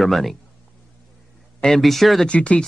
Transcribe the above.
Money. And be sure that you teach